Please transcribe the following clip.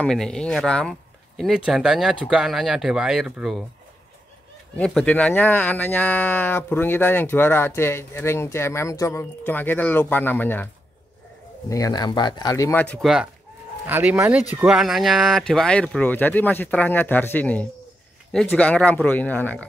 Ini ngeram. Ini jantannya juga anaknya Dewa Air, bro. Ini betinanya anaknya burung kita yang juara C ring CMM, cuma kita lupa namanya. Ini kan A4, A5 juga. A5 ini juga anaknya Dewa Air, bro. Jadi masih terahnya dari sini. Ini juga ngeram, bro. Ini anak.